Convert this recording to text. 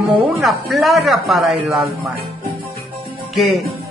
Una plaga para el alma, que